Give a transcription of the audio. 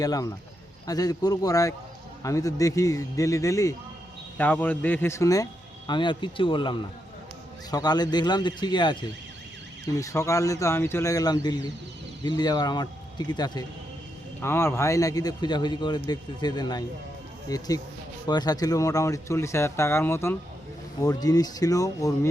গেলাম না। আচ্ছা, করুক ওরা, আমি তো দেখি ডেলি ডেলি। তারপরে দেখে শুনে আমি আর কিচ্ছু বললাম না। সকালে দেখলাম যে ঠিকই আছে, কিন্তু সকালে তো আমি চলে গেলাম দিল্লি। দিল্লি যাওয়ার আমার টিকিট আছে। আমার ভাই নাকি যে খোঁজাখুঁজি করে দেখতেছে যে নাই। এ ঠিক পয়সা ছিল মোটামুটি 40,000 টাকার মতন, ওর জিনিস ছিল, ওর মেয়ে।